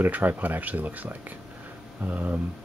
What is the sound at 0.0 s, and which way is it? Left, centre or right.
Speech, right.